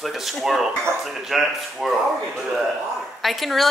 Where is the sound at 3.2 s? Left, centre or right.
Centre.